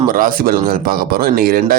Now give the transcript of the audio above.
நம்ம ராசி பலன்கள் பார்க்க போகிறோம். இன்றைக்கி.